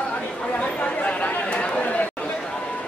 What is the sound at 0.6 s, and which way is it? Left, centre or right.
Chatter, left.